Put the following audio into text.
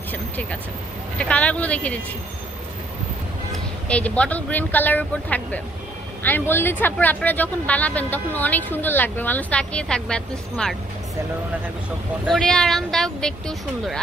ঠিক আছে, এটা কালারগুলো দেখিয়ে দিচ্ছি। এই যে বটল গ্রিন কালারের উপর থাকবে। আমি বলে দিচ্ছি আপনারা যখন বানাবেন তখন অনেক সুন্দর লাগবে, মানুষ তাকিয়ে থাকবে, এত স্মার্ট, পরে আরামদায়ক, দেখতেও সুন্দর।